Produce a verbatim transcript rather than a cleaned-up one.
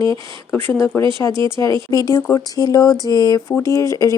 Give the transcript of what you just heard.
খুব সুন্দর করে সাজিয়েছে। আর ভিডিও করছিল যে ফুডির।